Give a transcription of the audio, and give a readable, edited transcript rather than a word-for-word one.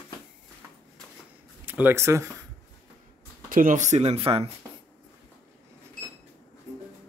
Alexa, turn off ceiling fan.